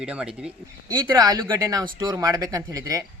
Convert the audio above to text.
Video ಮಾಡಿದ್ವಿ. ಈ ಥರ ಆಲೂಗಡ್ಡೆ ನಾವು ಸ್ಟೋರ್ ಮಾಡ್ಬೇಕಂತ ಹೇಳಿದ್ರೆ.